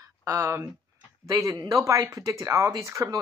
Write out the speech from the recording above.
Nobody predicted all these criminal